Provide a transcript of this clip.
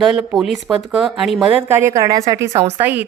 दल, पोलीस पथकं आणि मदत कार्य करण्यासाठी संस्थाही.